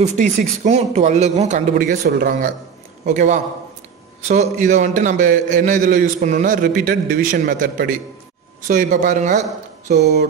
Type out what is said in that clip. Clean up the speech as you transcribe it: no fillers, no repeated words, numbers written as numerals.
56க்கும் 12க்கும் கண்டுபிடிக்க சொல்கிறாங்க. ஓகேவா? ஸோ இதை வந்துட்டு நம்ம என்ன இதில் யூஸ் பண்ணணும்னா repeated division method படி. ஸோ இப்போ பாருங்கள். ஸோ